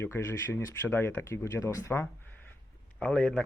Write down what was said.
Ok, że się nie sprzedaje takiego dziadostwa, ale jednak.